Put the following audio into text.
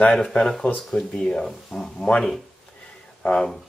Knight of Pentacles could be money.